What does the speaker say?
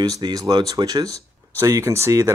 Use these load switches. So you can see that